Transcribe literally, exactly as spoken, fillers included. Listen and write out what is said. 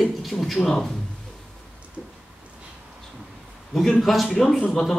İki buçuğun altında. Bugün kaç biliyor musunuz matematik?